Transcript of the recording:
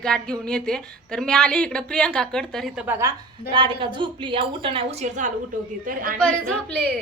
गाठ घेऊन येते. तर मी आले इकडं प्रियंकाकड. तर इथं बघा, राधिका झोपली या, उठ नाही, उशीर झालं उठवती तर. आणि दुपारी झोपले.